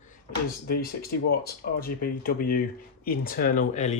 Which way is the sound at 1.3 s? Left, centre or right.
Left.